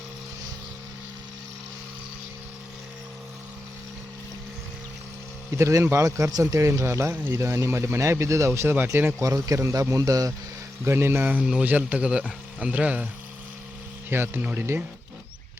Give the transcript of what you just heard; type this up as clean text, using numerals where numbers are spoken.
ಇದ್ರದ್ದೇನು ಭಾಳ ಖರ್ಚು ಅಂತೇಳಿ ಏನಿರಲ್ಲ. ಇದು ನಿಮ್ಮಲ್ಲಿ ಮನ್ಯಾಗ ಬಿದ್ದಿದ್ದ ಔಷಧ ಬಾಟ್ಲಿನೇ ಕೊರದ್ಕೆರಿಂದ ಮುಂದೆ ಗಣ್ಣಿನ ನೋಜಲ್ ತೆಗೆದು ಅಂದ್ರೆ ಹೇಳ್ತೀನಿ ನೋಡಿಲ್ಲಿ.